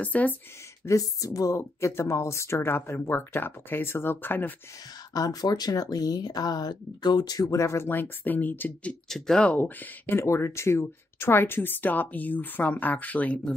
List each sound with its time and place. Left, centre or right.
0.0 s speech: left
0.8 s speech: left
5.1 s speech: left
7.9 s speech: left